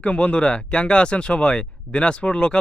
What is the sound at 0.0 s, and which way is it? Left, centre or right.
Speech, left.